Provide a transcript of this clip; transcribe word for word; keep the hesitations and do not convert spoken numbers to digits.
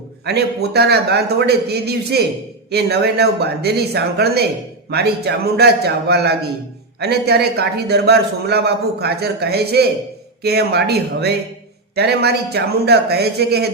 અને પોતાના દાંત વડે તે દિવસે એ નવે નવ બાંધેલી સાંકળને મારી ચામુંડા ચાવવા લાગી. અને ત્યારે કાઠી દરબાર સોમલા બાપુ ખાચર કહે છે કે હે માડી, હવે? ત્યારે મારી ચામુંડા કહે છે કે હે.